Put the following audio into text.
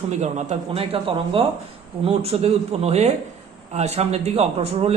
সমীকরণ, অর্থাৎ কোনো একটা তরঙ্গ কোনো উৎস থেকে উৎপন্ন হয়ে সামনের দিকে অগ্রসর হলে।